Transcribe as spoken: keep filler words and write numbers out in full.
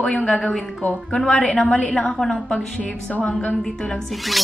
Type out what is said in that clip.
Yung gagawin ko. Kunwari, na mali lang ako ng pag-shave. So, hanggang dito lang siguro.